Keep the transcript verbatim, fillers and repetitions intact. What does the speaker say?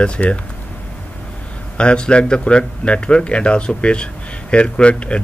Here I have selected the correct network and also paste here correct.